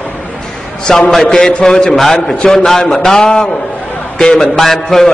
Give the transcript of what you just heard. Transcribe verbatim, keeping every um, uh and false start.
សុំឲ្យគេធ្វើចម្រើនបជនឲ្យម្ដង គេមិនបានធ្វើ។